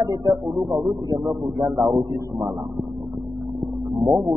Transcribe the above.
De bɛ olu kan, olu sigilen bɛ k'u jan larosi suma la. Mɔɔ b'u.